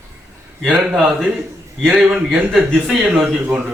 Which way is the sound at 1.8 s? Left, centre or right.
Centre.